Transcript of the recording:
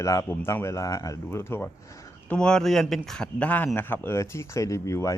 ลาปุ่มตั้งเวลาดูทั่วๆตัวเรือนเป็นขัดด้านนะครับที่เคยรีวิวไว้